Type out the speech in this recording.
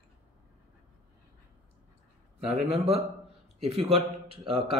Now remember, if you got